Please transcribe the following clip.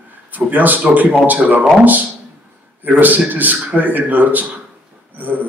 Il faut bien se documenter à l'avance et rester discret et neutre.